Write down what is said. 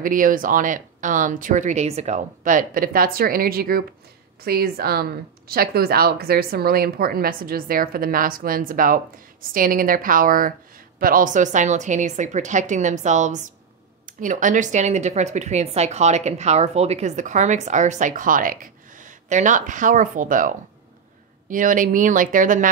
Videos on it 2 or 3 days ago. But if that's your energy group, please check those out, because there's some really important messages there for the masculines about standing in their power, but also simultaneously protecting themselves, you know, understanding the difference between psychotic and powerful, because the karmics are psychotic. They're not powerful, though. You know what I mean? Like, they're the